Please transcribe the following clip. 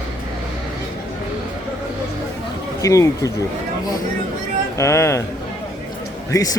Kimin çocuğu? Ha. İsmi.